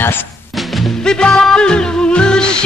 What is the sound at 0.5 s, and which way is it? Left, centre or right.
Music, centre.